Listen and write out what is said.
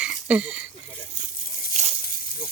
ยกขึ้นมาได้